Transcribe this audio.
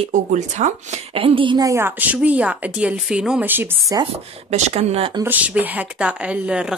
وقلتها. عندي هنايا شوية ديال الفينو ماشي بزاف باش كنرش به هكذا على.